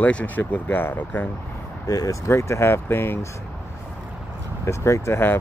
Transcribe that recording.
Relationship with God, okay? It's great to have things. It's great to have